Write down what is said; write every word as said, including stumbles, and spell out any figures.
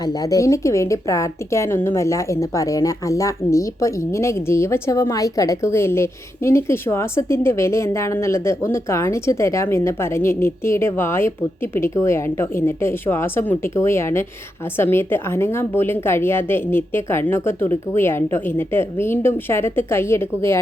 അല്ലാതെ എനിക്ക് വേണ്ടി പ്രാർത്ഥിക്കാനൊന്നുമല്ല എന്ന് പറയണേ. അല്ല, നീ ഇപ്പോൾ ഇങ്ങനെ ജീവച്ഛവമായി കിടക്കുകയല്ലേ, നിനക്ക് ശ്വാസത്തിന്റെ വില എന്താണെന്നുള്ളത് ഒന്ന് കാണിച്ചു തരാമെന്ന് പറഞ്ഞ് നിത്യയുടെ വായ പൊത്തി പിടിക്കുകയാണ് കേട്ടോ. എന്നിട്ട് ശ്വാസം മുട്ടിക്കുകയാണ്. ആ സമയത്ത് അനങ്ങാൻ പോലും കഴിയാതെ നിത്യ കണ്ണൊക്കെ തുറക്കുകയാണ് കേട്ടോ. എന്നിട്ട് വീണ്ടും ശരത്ത് കൈയെടുക്കുകയാണ്.